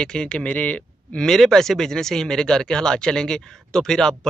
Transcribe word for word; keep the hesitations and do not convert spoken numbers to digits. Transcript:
देखें कि मेरे मेरे पैसे भेजने से ही मेरे घर के हालात चलेंगे, तो फिर आप।